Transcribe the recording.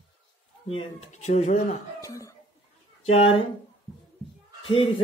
ये छोड़ो, छोड़ो ना। छोड़ो। 4 फिर।